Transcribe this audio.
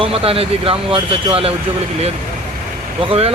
స్తోమత అనేది గ్రామ వార్డు సచివాలయ ఉద్యోగులకి లేదు. ఒకవేళ.